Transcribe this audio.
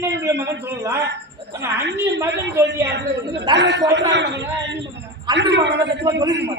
அண்ணனுடைய மகன் சொல்லலாம். ஆனா அண்ணி மகன் சொல்றியா? நாங்க சொல்றேன். மகனா அண்ணி மகனா? அண்ணி மகனை சத்தியமா சொல்லிருக்க மாட்டேன்.